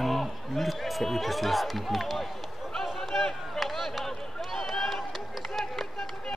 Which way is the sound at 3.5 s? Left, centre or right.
Centre.